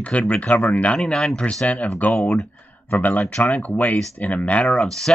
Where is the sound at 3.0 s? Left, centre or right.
Left.